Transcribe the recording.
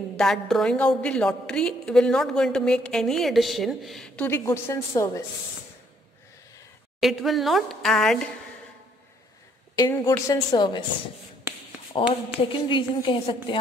That drawing out the lottery will not going to make any addition to the goods and service. It will not add in goods and service. और second reason कह सकते हैं।